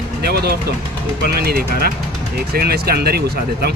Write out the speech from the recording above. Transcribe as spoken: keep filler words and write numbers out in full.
देखो दोस्तों ऊपर में नहीं दिखा रहा, एक सेकंड में इसके अंदर ही घुसा देता हूँ।